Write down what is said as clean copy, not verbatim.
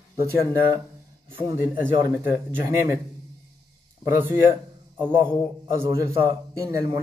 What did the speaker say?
Do të jenë në fundin e zjarrit të xhehenemit. Për arsye Allahu Azza wa Jall tha innal.